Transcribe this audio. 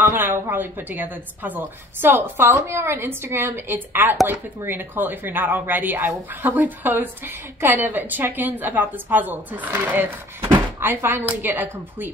Mom and I will probably put together this puzzle. So follow me over on Instagram. It's at Life with MarieNicole. If you're not already, I will probably post kind of check-ins about this puzzle to see if I finally get a complete